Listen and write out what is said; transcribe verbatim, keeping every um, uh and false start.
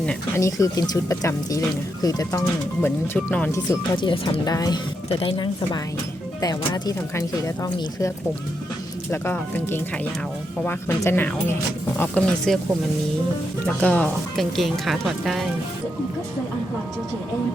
เนี่ยอันนี้คือเป็นชุดประจำจีเลยนะ คือจะต้องเหมือนชุดนอนที่สุดเท่าที่จะทำได้ จะได้นั่งสบาย แต่ว่าที่สำคัญคือจะต้องมีเสื้อคลุม แล้วก็กางเกงขายาว เพราะว่ามันจะหนาวไงของออฟก็มีเสื้อคลุมอันนี้ แล้วก็กางเกงขาถอดได้ Sẽ cung cấp dây an toàn cho trẻ em.